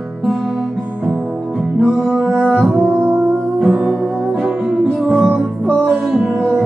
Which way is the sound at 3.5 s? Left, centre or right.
Centre.